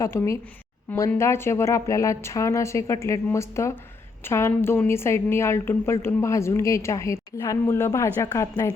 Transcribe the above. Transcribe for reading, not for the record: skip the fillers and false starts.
तुम्ही. मंद आचेवर आपल्याला छान असे कटलेट मस्त छान दोन्ही साईडनी आलटून पलटून भाजून घ्यायचे आहेत. लहान मुलं भाज्या खात नाहीत.